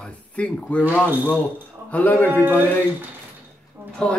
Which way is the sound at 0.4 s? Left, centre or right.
Centre.